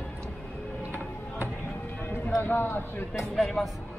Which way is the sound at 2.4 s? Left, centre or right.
Left.